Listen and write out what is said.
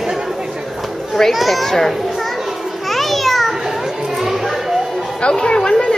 Great picture. Okay, 1 minute.